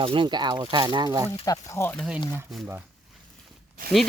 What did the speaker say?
อกหนึ่งก็เอาค่ะนางว่า โอ้ย ตับเทาะเลยนี่นะ แม่นบ่ นี่